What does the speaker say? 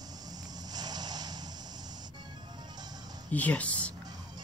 Yes.